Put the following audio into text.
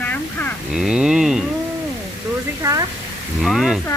น้ำค่ะ อืม ดูสิคะ อืม